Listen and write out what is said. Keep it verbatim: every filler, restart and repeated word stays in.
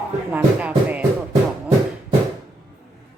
ร้านกาแฟสดของ